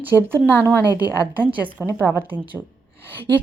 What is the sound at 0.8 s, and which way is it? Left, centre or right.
Speech, left.